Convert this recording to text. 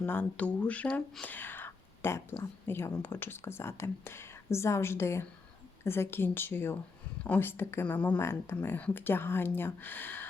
Вона дуже тепла, я вам хочу сказати. Завжди закінчую ось такими моментами вдягання.